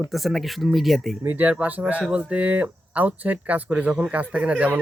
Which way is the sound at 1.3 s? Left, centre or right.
Right.